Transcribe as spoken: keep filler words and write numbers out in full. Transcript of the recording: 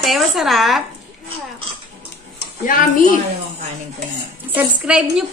Te, masarap. Yummy! Pangalawang kanin ko na. Subscribe nyo.